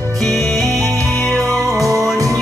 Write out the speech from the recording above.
Khi yêu hồn.